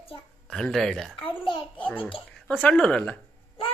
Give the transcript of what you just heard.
100. 100. ಸಣ್ಣನಲ್ಲ.